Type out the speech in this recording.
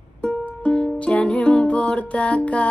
Ya no importa.